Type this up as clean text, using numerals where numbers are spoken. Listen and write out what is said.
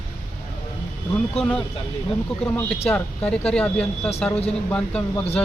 रुणको क्रमांक 4, कार्यकारी अभियंता, सार्वजनिक बांधकाम विभाग.